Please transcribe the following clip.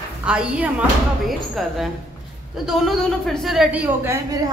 आइए, हम आपका वेट कर रहे हैं। तो दोनों दोनों फिर से रेडी हो गए। मेरे।